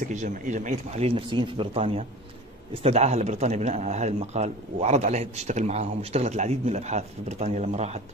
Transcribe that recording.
جمعية المحللين النفسيين في بريطانيا، استدعاها لبريطانيا بناء على هذا المقال وعرض عليها تشتغل معاهم، واشتغلت العديد من الأبحاث في بريطانيا لما راحت.